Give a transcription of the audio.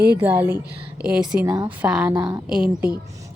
ఏ గాలి? ఏసీనా? ఫ్యానా? ఏంటి?